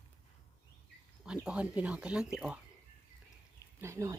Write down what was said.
อ่อนๆ พี่น้อง กำลังสิออก น้อย